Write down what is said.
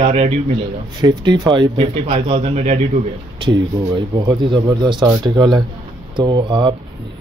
Ready मिलेगा। 55 में। 55,000 में ready to where. ठीक हो भाई, बहुत ही ज़बरदस्त आर्टिकल है। तो आप।